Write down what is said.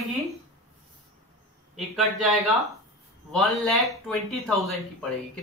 एक कट जाएगा, 1,20,000 की पड़ेगी।